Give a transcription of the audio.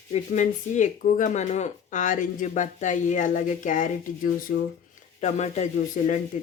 Vitamin C ఎక్కువగా మనం orange, బత్తాయి, అలాగే క్యారెట్ జ్యూసు, టమాటా జ్యూస్ ఇలాంటివి.